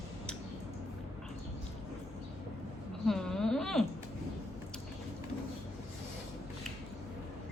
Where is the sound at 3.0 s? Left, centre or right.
Centre.